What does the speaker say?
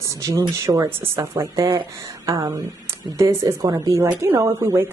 Jean shorts, stuff like that. This is going to be like, you know, if we wake